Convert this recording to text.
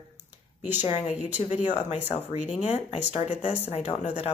be sharing a YouTube video of myself reading it. I started this and I don't know that I'll